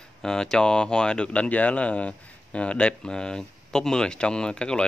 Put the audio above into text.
Cho hoa được đánh giá là đẹp top 10 trong các loại.